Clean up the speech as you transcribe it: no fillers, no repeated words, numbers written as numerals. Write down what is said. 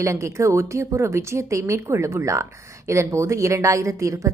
இலங்கைக்கு உத்தியோகபூர்வ விஜயத்தை மேற்கொள்ளவுள்ளார். இதன்போது 2020.